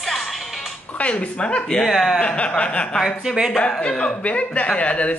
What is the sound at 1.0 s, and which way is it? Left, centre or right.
Speech, left.